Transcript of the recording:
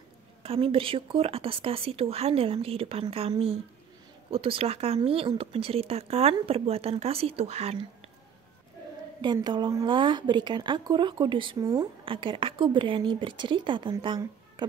Kami bersyukur atas kasih Tuhan dalam kehidupan kami. Utuslah kami untuk menceritakan perbuatan kasih Tuhan. Dan tolonglah berikan aku Roh Kudus-Mu agar aku berani bercerita tentang